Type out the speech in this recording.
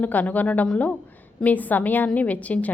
కనుగొనడంలో మీ సమయాన్ని వెచ్చించండి.